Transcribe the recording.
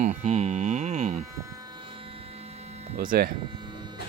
ดูสิ